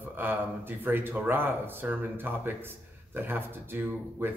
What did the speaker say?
Divrei Torah, of sermon topics that have to do with